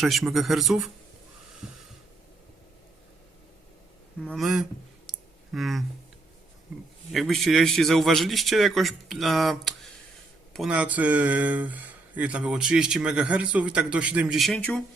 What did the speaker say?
6 MHz. Mamy. Jeśli zauważyliście, jakoś na ponad ile tam było, 30 MHz i tak do 70.